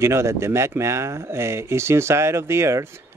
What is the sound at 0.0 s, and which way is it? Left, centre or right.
Speech, right.